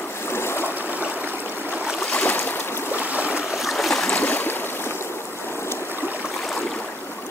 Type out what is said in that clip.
(no speech)